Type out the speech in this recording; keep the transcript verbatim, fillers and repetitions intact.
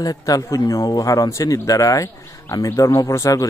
একতাল পুণ্য হারণ সে নির্ধারায় আমি ধর্ম প্রচার করি।